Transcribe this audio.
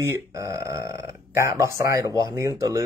ការដោះស្រាយរបស់នាងទៅលើ។